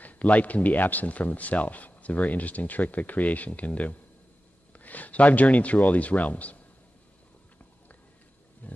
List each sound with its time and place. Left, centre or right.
0.0 s speech: left
8.6 s roaring cats: left